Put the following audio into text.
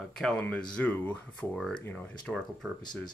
Kalamazoo for, you know, historical purposes.